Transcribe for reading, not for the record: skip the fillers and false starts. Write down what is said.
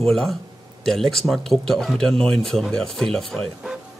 Voilà, der Lexmark druckte auch mit der neuen Firmware fehlerfrei.